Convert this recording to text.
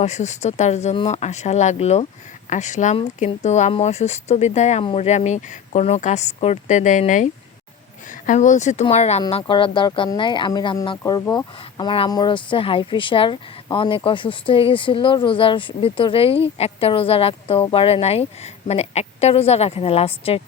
অসুস্থ, তার জন্য আসা লাগলো, আসলাম। কিন্তু আম্মু অসুস্থ বিধায় আম্মুরে আমি কোনো কাজ করতে দেয় নাই। আমি বলছি তোমার রান্না করার দরকার নাই, আমি রান্না করব। আমার আম্মুর হচ্ছে হাই প্রেশার, অনেক অসুস্থ হয়ে গেছিলো রোজার ভিতরেই, একটা রোজা রাখতেও পারে নাই, মানে একটা রোজা রাখে না, লাস্টের।